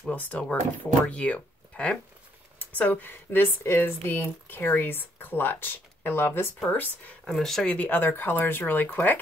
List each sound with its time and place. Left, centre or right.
0.1 s speech: left
7.2 s speech: centre
7.6 s speech: left
8.0 s speech: left